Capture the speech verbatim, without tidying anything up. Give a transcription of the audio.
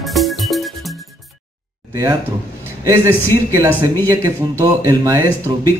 Teatro. Es decir, que la semilla que fundó el maestro Víctor